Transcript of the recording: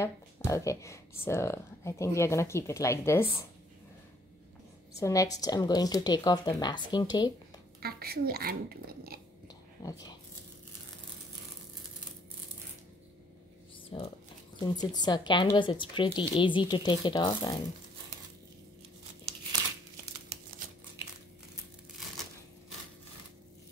Yep. Okay, so I think we are going to keep it like this. So next I'm going to take off the masking tape. Actually, I'm doing it. Okay. So since it's a canvas, it's pretty easy to take it off, and